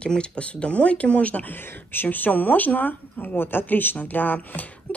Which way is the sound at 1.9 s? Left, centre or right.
Left.